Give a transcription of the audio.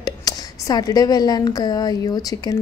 Saturday వెళ్ళాను కదా, అయ్యో చికెన్.